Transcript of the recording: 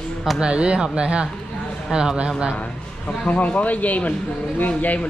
Hộp này với hộp này ha. Hay là hộp này, hộp này. À, không có cái dây mình nguyên dây mình.